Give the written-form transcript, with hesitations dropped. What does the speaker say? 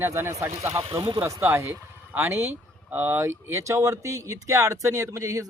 जाण्यासाठीचा हा प्रमुख रस्ता आहे आणि याच्यावरती इतक्या अडचणी आहेत, म्हणजे ही.